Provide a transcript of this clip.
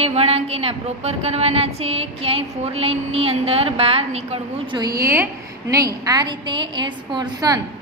વળાંક એના પ્રોપર કરવાના છે, ક્યાંય ફોર લાઇનની અંદર બહાર નીકળવું જોઈએ નહીં. આ રીતે એસ ફોર સન.